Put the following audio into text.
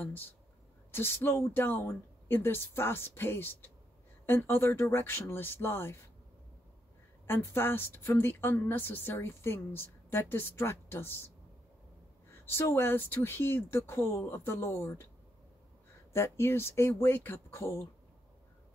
To slow down in this fast-paced and other directionless life, and fast from the unnecessary things that distract us, so as to heed the call of the Lord, that is a wake-up call.